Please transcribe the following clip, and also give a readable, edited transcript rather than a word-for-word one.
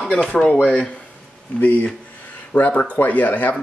I'm going to throw away the wrapper quite yet. I haven't